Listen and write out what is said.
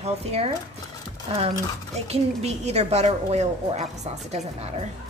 Healthier. It can be either butter, oil, or applesauce. It doesn't matter.